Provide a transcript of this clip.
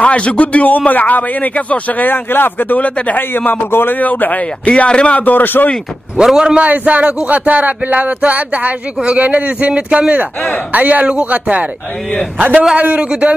Xaashi guddigu u magacaabay inay ka soo shaqeeyaan khilaafka dowladda dhexe iyo maamul goboleedyada u dhexeeya iyo arrimaha doorashooyinka. Warwar ma haysaana ku khataara bilaabato. Cabdi Xaashi ku-xigeenadiisii mid ka mida ayaa lagu khataaray. Hadda waxau yidhi.